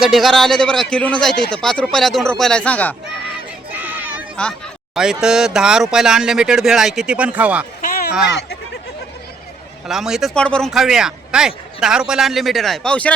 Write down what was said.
ढिगारा आले ते बरं का, किलोनं जायचं इथं. 5 रुपयाला, 2 रुपयाला आहे सांगा. हा, इथं 10 रुपयाला अनलिमिटेड भेळ आहे, किती पण खावा. हा, चला मग इथंच पोट भरून खाऊया. काय 10 रुपयाला अनलिमिटेड आहे पावशेर.